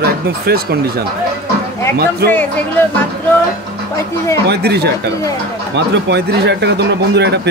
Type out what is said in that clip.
একদম fresh condition, মাত্র এগুলো মাত্র 35,000 টাকা। মাত্র 35,000 টাকা তোমরা বন্ধুরা এটা।